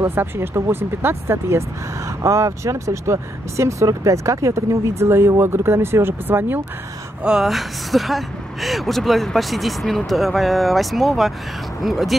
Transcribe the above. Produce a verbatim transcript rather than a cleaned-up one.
Сообщение, что восемь пятнадцать отъезд. А вчера написали, что семь сорок пять. Как я так не увидела его? Я говорю, когда мне Сережа позвонил, э, с утра, уже было почти десять минут восьмого,